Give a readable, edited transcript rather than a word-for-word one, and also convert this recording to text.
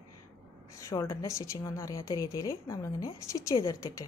ഷോൾഡറിന്റെ stitching ഒന്നും അറിയാത്ത രീതിയിൽ നമ്മളിങ്ങനെ സ്റ്റിച്ച് ചെയ്തെടുത്തിട്ടുണ്ട്.